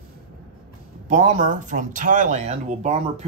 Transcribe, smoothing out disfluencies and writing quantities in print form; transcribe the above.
Bomber from Thailand. Will Bomber